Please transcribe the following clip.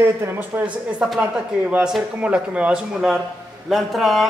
Tenemos pues esta planta que va a ser como la que me va a simular la entrada.